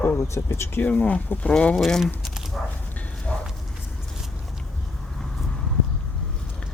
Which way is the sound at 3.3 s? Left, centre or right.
Left.